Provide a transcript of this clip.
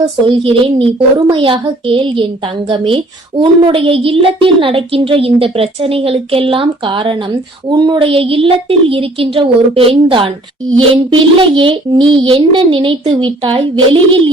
சொல்கிறேன், நீ பொறுமையாக கேள் என் தங்கமே. உன்னுடைய இல்லத்தில் நடக்கின்ற இந்த பிரச்சனைகளுக்கெல்லாம் காரணம் உன்னுடைய இல்லத்தில் இருக்கின்ற ஒரு பெண்தான். என் பிள்ளையே, நீ என்ன நினைத்து விட்டாய்? வெளியில்